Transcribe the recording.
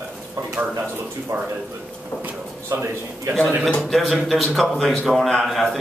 It's probably hard not to look too far ahead, but Sundays, you got Sunday. There's a couple things going on, and I think.